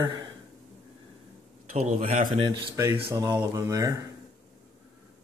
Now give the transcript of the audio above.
Total of a half an inch space on all of them there.